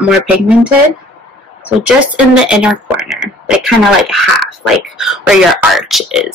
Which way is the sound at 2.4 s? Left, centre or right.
Centre.